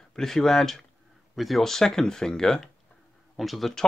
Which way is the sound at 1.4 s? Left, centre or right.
Centre.